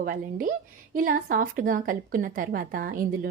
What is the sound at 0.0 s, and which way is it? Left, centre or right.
Speech, right.